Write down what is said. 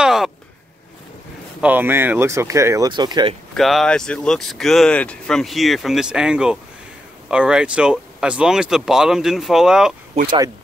Up! Oh man, it looks okay. It looks okay. Guys, it looks good from here, from this angle. All right, so as long as the bottom didn't fall out, which I